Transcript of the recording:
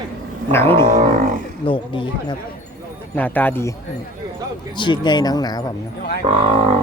หนังดี โหนกดีนะครับ หน้าตาดี ฉีกใหญ่หนังหนาผมนะ